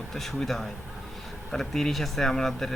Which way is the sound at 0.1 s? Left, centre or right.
Centre.